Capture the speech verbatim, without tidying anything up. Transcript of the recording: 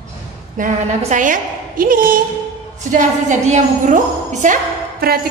Nah, anakku sayang, ini sudah hasil jadi yang Bu Guru. Bisa perhatikan.